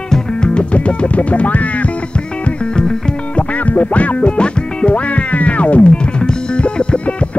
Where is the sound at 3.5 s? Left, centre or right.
Left.